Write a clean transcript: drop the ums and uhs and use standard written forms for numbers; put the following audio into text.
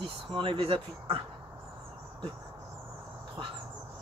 10. On enlève les appuis. 1, 2, 3,